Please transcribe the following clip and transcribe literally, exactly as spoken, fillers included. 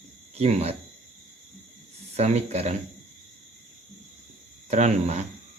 કિંમત સમીકરણ ત્રણમાં.